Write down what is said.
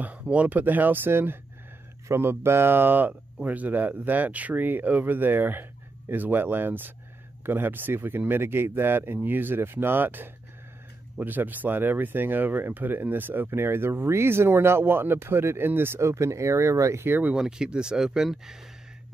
Want to put the house in from about, where's it at? That tree over there is wetlands. Gonna have to see if we can mitigate that and use it. If not, we'll just have to slide everything over and put it in this open area. The reason we're not wanting to put it in this open area right here, we want to keep this open,